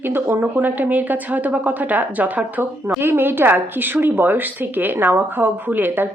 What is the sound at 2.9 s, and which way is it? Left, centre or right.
A woman's voice, right.